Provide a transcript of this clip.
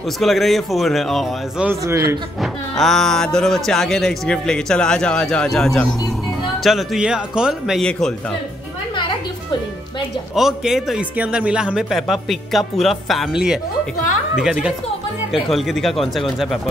उसको लग रहा है ये फोन है। ओह सो स्वीट। हाँ दोनों बच्चे आगे नेक्स्ट गिफ्ट लेके। चलो आ जाओ आ जाओ आ जाओ आ जाओ। चलो तू ये खोल, मैं ये खोलता हूँ। हमारा गिफ्ट खोलेंगे, बैठ जाओ। ओके तो इसके अंदर मिला हमें पेपा पिग का पूरा फैमिली है। दिखा दिखा खोल के दिखा कौन सा कौन सा पेपा।